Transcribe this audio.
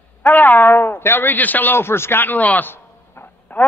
Hello. Tell Regis hello for Scott and Ross.